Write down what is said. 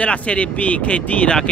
Della Serie B, che dira.